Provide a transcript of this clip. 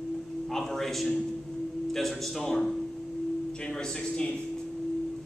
Operation Desert Storm, January 16th,